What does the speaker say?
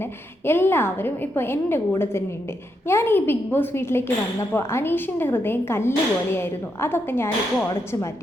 എല്ലാവരും ഇപ്പോൾ എന്റെ കൂടെ തന്നെയുണ്ട്. ഞാൻ ഈ ബിഗ് ബോസ് വീട്ടിലേക്ക് വന്നപ്പോൾ അനീഷിന്റെ ഹൃദയം കല്ല് പോലെയായിരുന്നു. അതൊക്കെ ഞാനിപ്പോൾ ഉടച്ചു മാറ്റി.